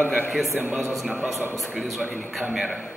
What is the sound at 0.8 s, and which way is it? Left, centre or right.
A man's voice, centre.